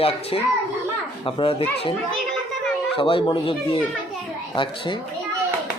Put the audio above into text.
আঁকছে, আপনারা দেখছেন, সবাই মনোযোগ দিয়ে আঁকছে।